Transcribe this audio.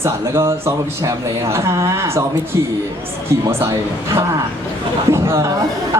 สันแล้วก็ซ้อมกับพี่แชมป์อะไรเงี้ยครับ ซ้อมให้ขี่มอเตอร์ไซค์ ค่ะ เอ่อ